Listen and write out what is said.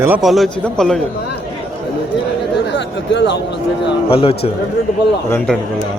இதெல்லாம் பல்லு வச்சு தான், பல்லு பல்லு வச்சு ரெண்டு ரெண்டு பல்லு.